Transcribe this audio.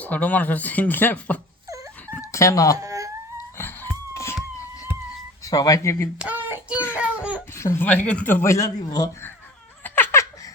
ছোট মানুষের সিনজি লাগবো কেন? সবাইকে কিন্তু বইলা দিব।